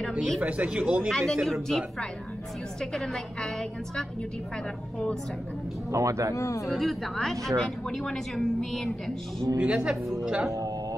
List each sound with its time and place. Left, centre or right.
0.4 s a man's voice: right
1.1 s a woman's voice: centre
5.9 s speech: right
6.3 s speech: left
6.7 s a woman's voice: centre
9.6 s speech: centre